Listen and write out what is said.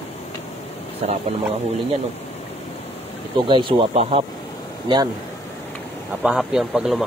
Sarapan ng mga huli niya, no. Ito guys, apahap. Yan. Apahap yan pag lumaki.